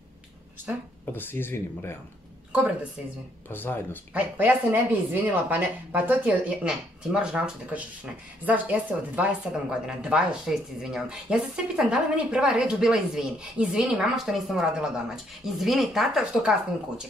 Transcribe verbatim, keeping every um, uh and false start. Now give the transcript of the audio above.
Šta? Pa da se izvinimo, realno. Ko bre da se izvini? Pa zajedno smo. Pa, pa ja se ne bi izvinila, pa ne, pa to ti je, ne, ti moraš naučiti da kažeš ne. Zašto? Ja se od dvadeset sedam godina, dvadeset šest izvinjavam. Ja se sve pitam da li meni prva reč bila izvini. Izvini mama što nisam uradila domaće. Izvini tata što kasnim kući.